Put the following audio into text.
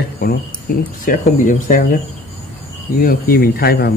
Của nó cũng sẽ không bị làm sao nhé. Nhưng khi mình thay vào.